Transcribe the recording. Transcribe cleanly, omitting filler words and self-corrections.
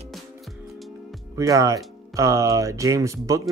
We got James